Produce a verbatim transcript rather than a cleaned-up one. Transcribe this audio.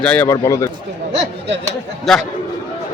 যাই আবার বলদের যা।